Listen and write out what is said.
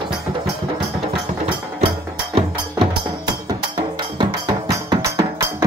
(no speech)